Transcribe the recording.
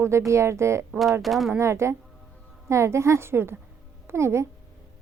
Burada bir yerde vardı ama nerede? Nerede? Heh, şurada. Bu ne be?